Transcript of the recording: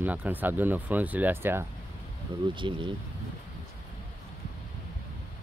Când se adună frunzele astea ruginii.